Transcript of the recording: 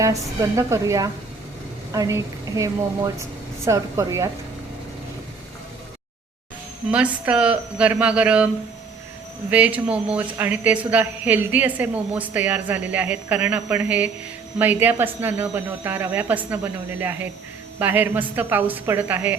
Gas बंद करूया आणि हे मोमोज सर्व करूयात. मस्त गरमागरम व्हेज मोमोज आणि ते सुद्धा हेल्दी असे मोमोज तयार झालेले आहेत, कारण आपण हे मैद्यापासून न बनवता रव्यापासून बनवलेले आहेत. बाहेर मस्त पाऊस पडत आहे.